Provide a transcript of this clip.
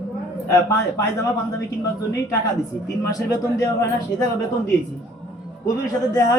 পায়জামা পাঞ্জাবি কিনবার জন্যই টাকা দিছি, 3 মাসের বেতন দেওয়া হয় না, সে জায়গা বেতন দিয়েছি। হুজুরের সাথে দেখা।